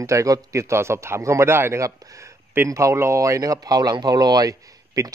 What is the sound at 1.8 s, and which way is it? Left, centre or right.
Speech, right.